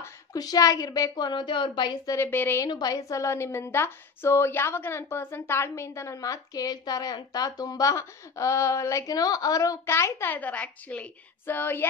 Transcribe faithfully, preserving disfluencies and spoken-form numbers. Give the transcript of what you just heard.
ಖುಷಿಯಾಗಿರ್ಬೇಕು ಅನ್ನೋದೇ ಅವ್ರು ಬಯಸ್ತಾರೆ, ಬೇರೆ ಏನು ಬಯಸಲ್ಲ ನಿಮ್ಮಿಂದ. ಸೊ ಯಾವಾಗ ನನ್ನ ಪರ್ಸನ್ ತಾಳ್ಮೆಯಿಂದ ನನ್ನ ಮಾತು ಕೇಳ್ತಾರೆ ಅಂತ ತುಂಬಾ ಲೈಕ್ ಏನೋ ಅವರು ಕಾಯ್ತಾ ಇದ್ದಾರೆ ಆಕ್ಚುಲಿ. ಸೊ.